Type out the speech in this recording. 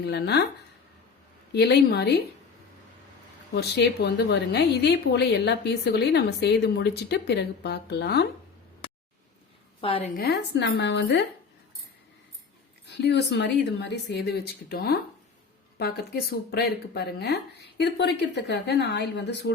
இல்லைன்னா இலை மாதிரி ஒரு ஷேப் வந்து வருங்க. இதே போல எல்லா பீஸுகளையும் நம்ம செய்து முடிச்சுட்டு பிறகு பார்க்கலாம். பாருங்க, நம்ம வந்து லீவ்ஸ் மாதிரி இது மாதிரி செய்து வச்சுக்கிட்டோம். பார்க்கறதுக்கே சூப்பராக இருக்கு பாருங்க. இது பொரிக்கிறதுக்காக நான் ஆயில் வந்து சூடு.